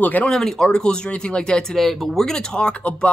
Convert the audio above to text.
Look, I don't have any articles or anything like that today, but we're going to talk about